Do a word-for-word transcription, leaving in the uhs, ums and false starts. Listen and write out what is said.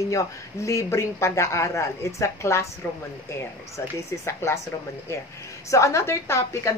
Ninyo, libreng pag-aaral. It's a classroom on air. So this is a classroom on air. So another topic ang